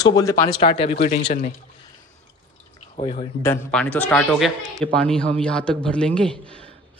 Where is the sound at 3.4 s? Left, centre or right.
Centre.